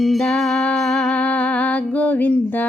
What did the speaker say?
Govinda.